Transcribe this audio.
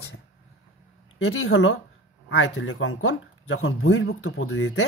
এটি হলো আয়তলেখ অঙ্কন যখন বহির্ভুক্ত পদ্ধতিতে।